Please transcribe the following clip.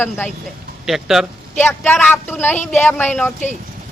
બંધાય છે. Tractor? Tractor આવતું નહીં 2 મહિનોથી.